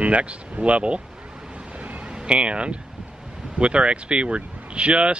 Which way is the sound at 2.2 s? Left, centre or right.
Right.